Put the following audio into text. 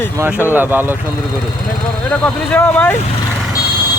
মাশাআল্লাহ, ভালো সুন্দর গরু। অনেক বড়। এটা কত নিচে ভাই?